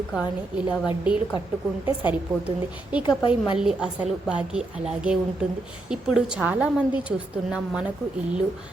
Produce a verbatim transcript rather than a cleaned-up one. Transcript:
కానీ ఇలా వడ్డీలు కట్టుకుంటే సరిపోతుంది. ఇకపై మళ్ళీ అసలు బాకీ అలాగే ఉంటుంది. ఇప్పుడు చాలామంది చూస్తున్నాం, మనకు ఇల్లు.